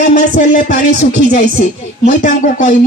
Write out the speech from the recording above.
ମାସ ହେଲେ ପାଣି ଶୁଖି ଯାଇସି। ମୁଇଁ ତାଙ୍କୁ କହିଲି।